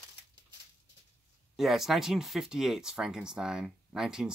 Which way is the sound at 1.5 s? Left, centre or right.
Centre.